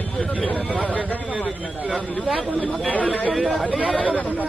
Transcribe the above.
లేకుండా.